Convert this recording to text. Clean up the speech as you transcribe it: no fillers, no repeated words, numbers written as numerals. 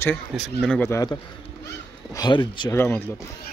है, जैसे कि मैंने बताया था हर जगह मतलब।